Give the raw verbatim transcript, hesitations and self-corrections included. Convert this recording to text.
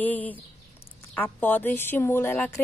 E a poda estimula ela a crescer.